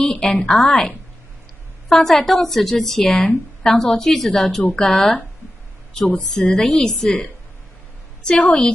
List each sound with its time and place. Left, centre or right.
0.0 s a woman's voice: centre
7.1 s a woman's voice: left